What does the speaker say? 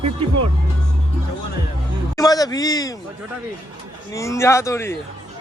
54। ভীম আছে, ভীম। ছোটা ভীম। নিনজা হাতুড়ি।